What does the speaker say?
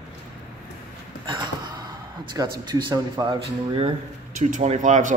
It's got some 275s in the rear, 225s.